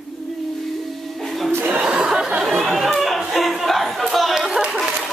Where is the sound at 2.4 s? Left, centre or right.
Centre.